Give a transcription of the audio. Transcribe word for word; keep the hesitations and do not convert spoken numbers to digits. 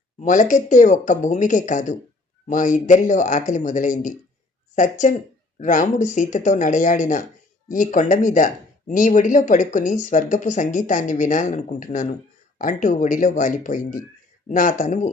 మొలకెత్తే ఒక్క భూమికే కాదు, మా ఇద్దరిలో ఆకలి మొదలైంది. సత్యం రాముడు సీతతో నడయాడిన ఈ కొండ మీద నీ ఒడిలో పడుకుని స్వర్గపు సంగీతాన్ని వినాలనుకుంటున్నాను అంటూ ఒడిలో వాలిపోయింది. నా తనువు.